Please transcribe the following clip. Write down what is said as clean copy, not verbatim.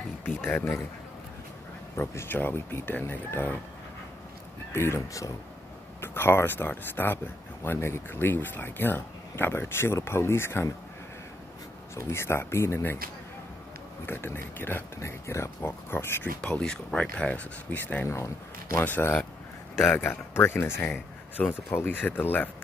We beat that nigga. Broke his jaw. We beat that nigga, dog. We beat him. So the car started stopping. And one nigga, Khalid, was like, yeah, y'all better chill. The police coming. So we stopped beating the nigga. We let the nigga get up. The nigga get up, walk across the street. Police go right past us. We standing on one side. Doug got a brick in his hand. As soon as the police hit the left,